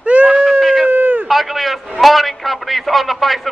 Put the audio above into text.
One of the biggest, ugliest mining companies on the face of